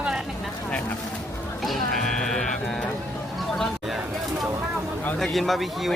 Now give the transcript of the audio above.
ใช่ครับขอบคุณครับ อยากกินบาร์บีคิว